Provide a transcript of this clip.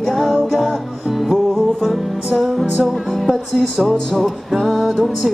交加，和紛爭中不知所措，哪懂。